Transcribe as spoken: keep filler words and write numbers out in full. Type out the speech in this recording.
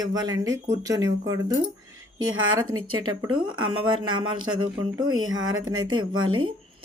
ఇవ్వాలండి, కూర్చొని ఇవ్వకూడదు. ఈ హారతిని ఇచ్చేటప్పుడు అమ్మవారి నామాలు చదువుకుంటూ ఈ హారతిని అయితే ఇవ్వాలి.